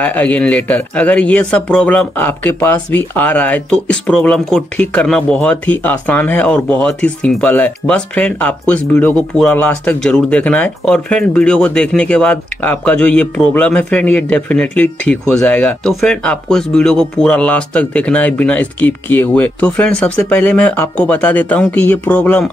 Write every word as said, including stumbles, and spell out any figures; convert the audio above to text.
Again later. अगर ये सब प्रॉब्लम आपके पास भी आ रहा है तो इस प्रॉब्लम को ठीक करना बहुत ही आसान है और बहुत ही सिंपल है। बस फ्रेंड आपको इस वीडियो को पूरा लास्ट तक जरूर देखना है और फ्रेंड वीडियो को देखने के बाद आपका जो ये प्रॉब्लम है फ्रेंड ये डेफिनेटली ठीक हो जाएगा। तो फ्रेंड आपको इस वीडियो को पूरा लास्ट तक देखना है बिना स्किप किए हुए। तो फ्रेंड सबसे पहले मैं आपको बता देता हूँ कि ये प्रॉब्लम।